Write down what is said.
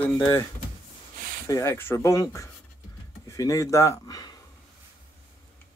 In there for your extra bunk if you need that.